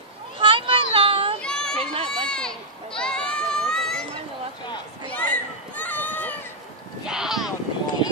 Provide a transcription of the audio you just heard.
Hi, my love. There's not much of.